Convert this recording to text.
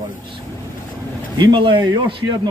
Imala je još jedno.